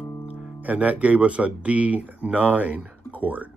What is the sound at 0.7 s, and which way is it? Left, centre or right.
Speech, right.